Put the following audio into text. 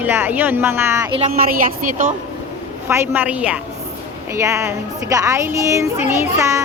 Ayun, mga ilang Marias nito? Five Marias. Ayan, si Ga Eileen, si Nisa.